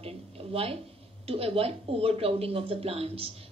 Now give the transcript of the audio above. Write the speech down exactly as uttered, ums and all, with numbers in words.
Why? To avoid overcrowding of the plants.